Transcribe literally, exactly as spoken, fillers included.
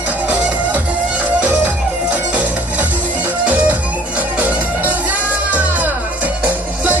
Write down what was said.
תודה!